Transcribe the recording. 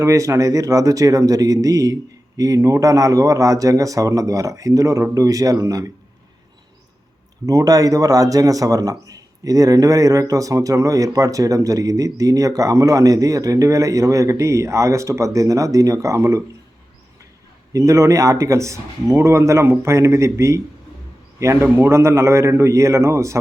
Reservation అనేది రద్దు చేయడం జరిగింది ఈ 104వ రాజ్యాంగ సవరణ ద్వారా. ఇందులో రెండు విషయాలు ఉన్నవి. 105వ రాజ్యాంగ సవరణ, ఇది 2021వ సంవత్సరంలో ఏర్పాటు చేయడం జరిగింది. దీని యొక్క అమలు అనేది 2021 ఆగస్టు 18న దీని యొక్క అమలు. ఇందులోని articles 338B and 342Aలను.